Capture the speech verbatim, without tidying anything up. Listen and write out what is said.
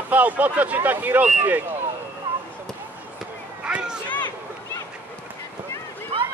Rafał, po co ci taki rozbieg?